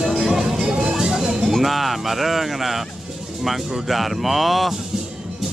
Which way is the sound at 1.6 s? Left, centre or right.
Centre.